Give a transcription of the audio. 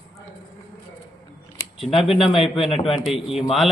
చిన్నభిన్నం అయిపోయినటువంటి ఈ మాల.